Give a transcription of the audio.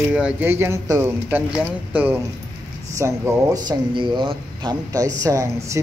Giấy dán tường, tranh dán tường, sàn gỗ, sàn nhựa, thảm trải sàn, xi.